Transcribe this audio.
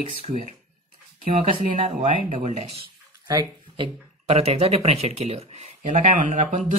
X square किंवा कसं लिहिणार? Y double dash, right? एक परत एकदा डिफरन्शिएट केल्यावर याला काय म्हणणार आपण?